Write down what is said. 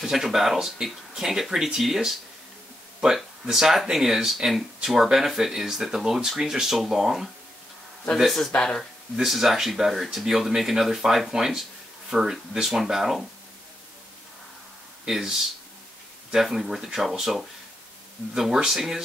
Potential battles, it can get pretty tedious, but the sad thing is, and to our benefit, is that the load screens are so long that this is better. This is actually better. To be able to make another 5 points for this one battle is definitely worth the trouble. So the worst thing is,